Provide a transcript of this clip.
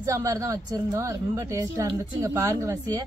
சாம்பார் தான் வச்சிருந்தோம். ரொம்ப டேஸ்டா இருந்துச்சு. இங்க பாருங்க வசிய.